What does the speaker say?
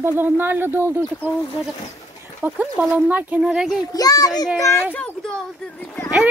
Balonlarla doldurduk havuzları. Bakın balonlar kenara geçmiş böyle. Yarın daha çok dolduracağız.